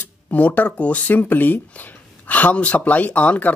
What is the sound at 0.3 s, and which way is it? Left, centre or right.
Speech, left.